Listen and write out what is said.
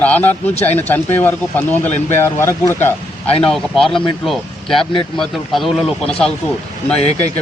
ఆనాటి నుంచి ఆయన చనిపోయే వరకు 1986 వరకు కూడా ఆయన ఒక పార్లమెంట్లో క్యాబినెట్ పదవులలో కొనసాగుతూ ఉన్న ఏకైక.